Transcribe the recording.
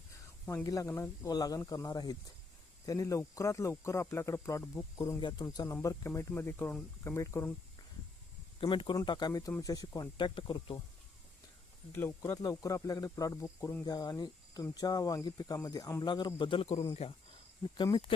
वांगी लागण करणार आहेत, त्यांनी लवकरात लवकर आपल्याकडे प्लॉट बुक करून घ्या. तुमचा नंबर कमेंटमध्ये करून कमेंट करून टाका, मी तुमच्याशी कॉन्टॅक्ट करतो. लवकरात लवकर आपल्याकडे प्लॉट बुक करून घ्या आणि तुमच्या वांगी पिकामध्ये अंमलागर बदल करून घ्या आणि कमीत कमी.